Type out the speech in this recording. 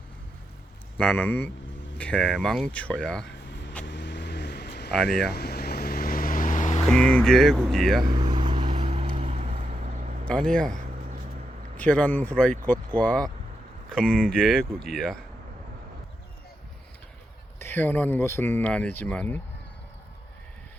나는 개망초야. 아니야, 금계국이야. 아니야, 계란 후라이 꽃과 금계국이야. 태어난 곳은 아니지만.